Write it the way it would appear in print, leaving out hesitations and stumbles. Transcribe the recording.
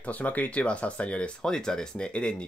豊島区 YouTuber サスタニオです。本日はですね、エデンに